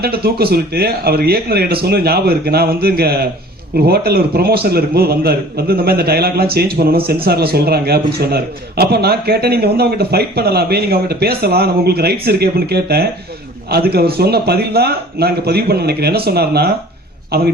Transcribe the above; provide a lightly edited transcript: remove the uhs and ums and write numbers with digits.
Content தூக்க சொல்லிட்டு அவர் இயக்குனர் என்கிட்ட சொன்ன ஞாபகம் இருக்கு. நான் வந்து இங்க ஒரு ஹோட்டல்ல ஒரு ப்ரொமோஷன்ல இருக்கும்போது வந்தாரு. வந்து இந்த மாதிரி இந்த டைலாக்லாம் சேஞ்ச் பண்ணணும், சென்சார்ல சொல்றாங்க அப்படின்னு சொன்னாரு. அப்ப நான் கேட்டேன், நீங்க வந்து அவங்ககிட்ட ஃபைட் பண்ணலாமே, நீங்க அவங்ககிட்ட பேசலாம், நம்ம உங்களுக்கு ரைட்ஸ் இருக்கு அப்படின்னு கேட்டேன். அதுக்கு அவர் சொன்ன பதில் தான் நாங்க பதிவு பண்ண நினைக்கிறேன். என்ன சொன்னார்னா, அவங்க